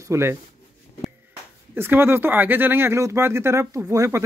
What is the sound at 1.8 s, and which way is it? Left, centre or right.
Speech, right.